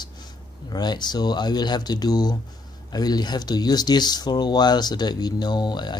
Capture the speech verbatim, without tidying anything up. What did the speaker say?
Right, so I will have to do I will have to use this for a while so that we know I.